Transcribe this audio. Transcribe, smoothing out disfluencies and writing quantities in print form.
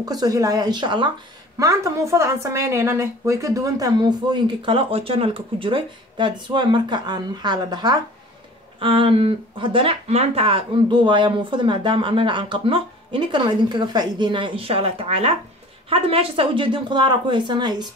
Kasoo helaya insha Allah. Maanta muufada aan sameyneynane way ka duwan tahay muufooyinka kale oo channelka ku jiray. That's why marka aan, maxaa la dhahaa, aan haddana maanta aan un duubaya muufada, maadaama annaga aan qabno, ininkana waa idinkaga faa'iideynaya insha Allah tacaala. Hadda meeshaasaa ujeedin, khudaara ku haysanaa.